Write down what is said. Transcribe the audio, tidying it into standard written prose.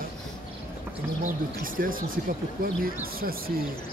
Un moment de tristesse, on ne sait pas pourquoi, mais ça c'est.